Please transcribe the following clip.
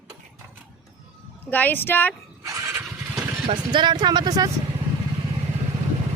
गाडी स्टार्ट. बस, जरा वेळ थांबा तसंच.